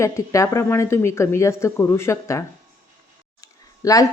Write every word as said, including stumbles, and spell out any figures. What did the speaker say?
तिखटाप्रमाणे तुम्ही कमी जास्त करू शकता. लाल.